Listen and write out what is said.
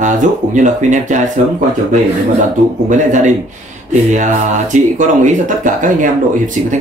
Giúp cũng như là khuyên em trai sớm quay trở về để mà đoàn tụ cùng với lại gia đình. Thì chị có đồng ý cho tất cả các anh em đội hiệp sĩ Thanh